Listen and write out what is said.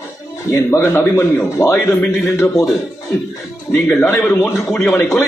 என் மகன் அபிமன்யு ஆயுதமின்றி நின்ற போது நீங்கள் அனைவரும் ஒன்று கூடி அவனை கொலை